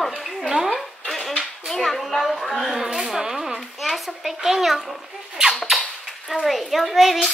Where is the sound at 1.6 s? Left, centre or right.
Centre.